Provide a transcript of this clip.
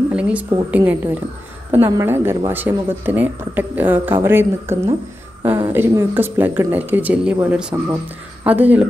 അല്ലെങ്കിൽ സ്പോട്ടിംഗ് ആയിട്ട് വരാം. അപ്പോൾ നമ്മളെ ഗർഭാശയ മുഖത്തിനെ കവർ ചെയ്ത് നിൽക്കുന്ന ഒരു മ്യൂക്കസ് പ്ലഗ് ഉണ്ടായിരിക്കും, ഒരു ജെല്ലി പോലൊരു സംഭവം. അത് ചിലപ്പോൾ.